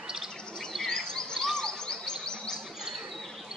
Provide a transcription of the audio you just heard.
(no speech)